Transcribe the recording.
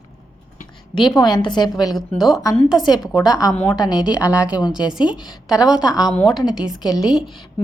దీపం ఎంతసేపు వెలుగుతుందో అంతసేపు కూడా ఆ మూట అనేది అలాగే ఉంచేసి తర్వాత ఆ మూటని తీసుకెళ్ళి.